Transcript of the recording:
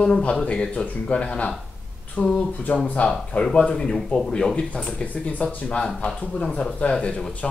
봐도 되겠죠. 중간에 하나 to 부정사 결과적인 용법으로 여기도 다 그렇게 쓰긴 썼지만 다 to 부정사로 써야 되죠. 그렇죠?